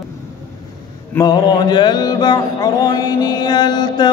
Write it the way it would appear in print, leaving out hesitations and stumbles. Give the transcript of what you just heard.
مرج البحرين.